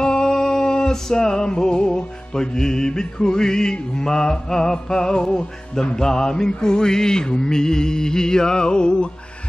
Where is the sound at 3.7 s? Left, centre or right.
Centre.